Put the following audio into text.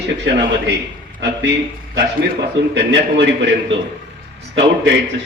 शिक्षणामध्ये अगदी काश्मीरपासून कन्याकुमारीपर्यंत स्काउट गाईडचं.